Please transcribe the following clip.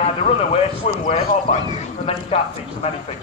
Either run away, swim away, or bite you, and then you can't teach them anything.